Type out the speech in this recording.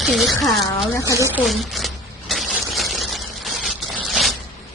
สีขาวนะคะทุกคน